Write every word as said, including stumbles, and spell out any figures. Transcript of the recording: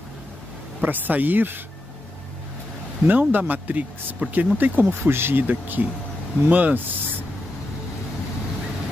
Para sair, não da Matrix, porque não tem como fugir daqui, mas